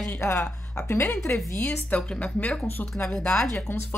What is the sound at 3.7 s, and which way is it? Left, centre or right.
Speech, left.